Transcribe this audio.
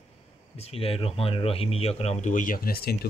Bismillahirrahmanirrahim. Iyyaka na'budu wa iyyaka nasta'in.